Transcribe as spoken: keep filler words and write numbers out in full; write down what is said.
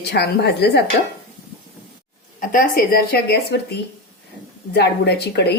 छान भाजलं जातं. आता शेजारच्या गॅसवरती जाडबुडाची कढई.